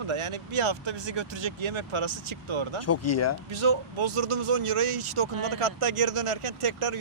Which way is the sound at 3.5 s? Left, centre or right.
Right.